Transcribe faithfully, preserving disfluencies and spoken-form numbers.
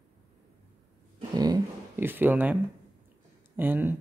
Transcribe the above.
Okay, you fill name and.